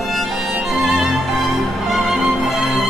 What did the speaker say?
(no speech)